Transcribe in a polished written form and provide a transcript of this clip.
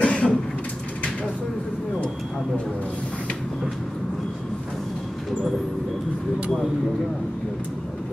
そういう説明を、